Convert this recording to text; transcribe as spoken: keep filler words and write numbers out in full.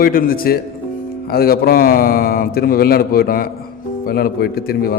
போயிட்டு இருந்துச்சு. அதுக்கப்புறம் திரும்ப வெளிநாடு போயிட்டோம். வெளிநாடு போயிட்டு திரும்பி.